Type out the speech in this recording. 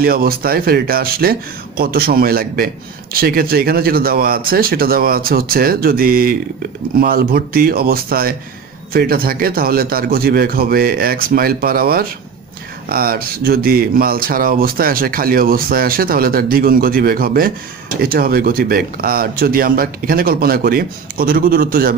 অবস্থায় ফেরিটা আসলে কত সময় লাগবে। সেক্ষেত্রে এখানে যেটা দেওয়া আছে সেটা দেওয়া আছে হচ্ছে যদি মাল ভর্তি অবস্থায় ফেরিটা থাকে তাহলে তার গতিবেগ হবে x mile per hour, আর যদি মাল ছাড়া অবস্থায় আসে, খালি অবস্থায় আসে, তাহলে তার দ্বিগুণ গতিবেগ হবে, এটা হবে গতিবেগ। আর যদি আমরা এখানে কল্পনা করি কতটুকু দূরত্ব যাবে।